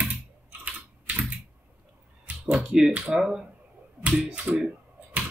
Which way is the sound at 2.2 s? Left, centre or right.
Right.